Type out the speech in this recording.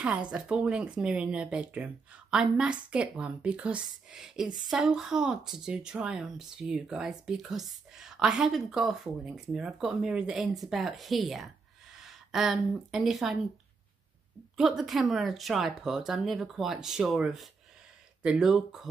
Has a full-length mirror in her bedroom. I must get one because it's so hard to do try-ons for you guys because I haven't got a full-length mirror. I've got a mirror that ends about here. And if I'm got the camera on a tripod, I'm never quite sure of the look.